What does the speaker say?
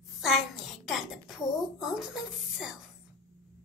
Finally, I got the pool all to myself.